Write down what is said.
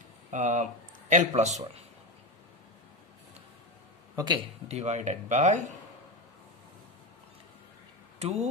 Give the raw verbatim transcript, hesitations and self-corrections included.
L plus one, okay, divided by two.